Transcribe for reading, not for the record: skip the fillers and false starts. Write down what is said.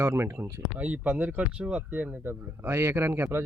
Government నుంచి. ఈ పందిరి ఖర్చు వస్తాయండి డబ్బులు. ఆ ఎకరానికి ఎంత?